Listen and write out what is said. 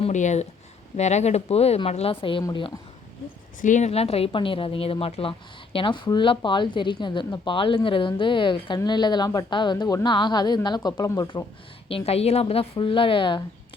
முடியாது. விறகடுப்பு இது மட்டும்லாம் செய்ய முடியும். சிலிண்டர்லாம் ட்ரை பண்ணிடாதீங்க இது மட்டும்லாம். ஏன்னா ஃபுல்லாக பால் தெறிக்கும். அது இந்த பாலுங்கிறது வந்து கண்ணில் இதெல்லாம் பட்டால் வந்து ஒன்றும் ஆகாது, இருந்தாலும் கொப்பளம் போட்டுரும். என் கையெல்லாம் அப்படி தான் ஃபுல்லாக.